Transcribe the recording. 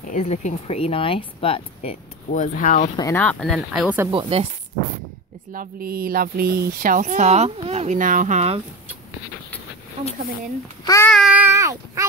It is looking pretty nice, but it was hell putting up. And then I also bought this lovely, lovely shelter that we now have. I'm coming in. Hi! Hi.